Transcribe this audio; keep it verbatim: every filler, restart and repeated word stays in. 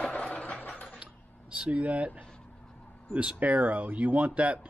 See that? This arrow. You want that